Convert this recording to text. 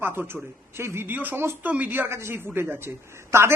পাথর ছোড়ে। সেই ভিডিও সমস্ত মিডিয়ার কাছে সেই ফুটেজ আছে। তাদের।